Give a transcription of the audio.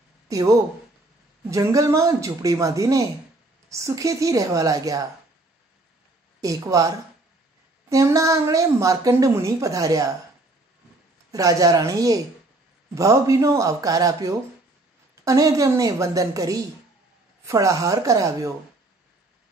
તેઓ જંગલમાં ઝૂંપડી બાંધીને સુખેથી રહેવા લાગ્યા. એકવાર તેમના આંગણે માર્કંડ મુનિ પધાર્યા. રાજા રાણીએ ભાવભીનો આવકાર આપ્યો અને તેમને વંદન કરી ફળાહાર કરાવ્યો.